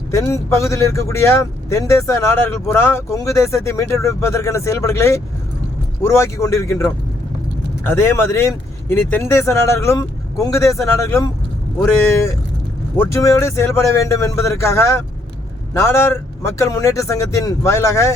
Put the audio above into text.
தென் பகுதியில் இருக்கக்கூடிய தென் தேச நாடார்கள் பூரா கொங்கு தேசத்தை மீட்டெடுப்பதற்கான செயல்பாடுகளை உருவாக்கி கொண்டிருக்கின்றோம். அதே மாதிரி இனி தென் தேச நாடார்களும் கொங்கு தேச நாடார்களும் ஒரு ஒற்றுமையோடு செயல்பட வேண்டும் என்பதற்காக நாடார் மக்கள் முன்னேற்ற சங்கத்தின் வாயிலாக.